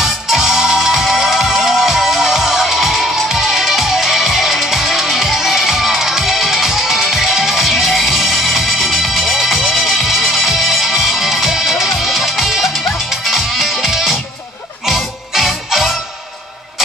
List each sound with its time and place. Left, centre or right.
0.0 s music: centre